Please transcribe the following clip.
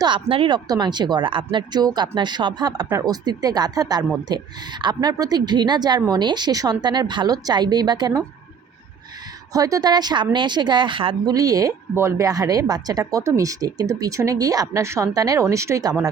তো আপনারই রক্ত মাংসে গড়া, আপনার চোখ, আপনার স্বভাব, আপনার অস্তিত্বে গাথা তার মধ্যে। আপনার প্রতি ঘৃণা যার মনে, সে সন্তানের ভালো চাইবেই বা কেন? হয়তো তারা সামনে এসে গায়ে হাত বুলিয়ে বলবে, আহারে বাচ্চাটা কত মিষ্টি, কিন্তু পিছনে গিয়ে আপনার সন্তানের অনিষ্টই কামনা।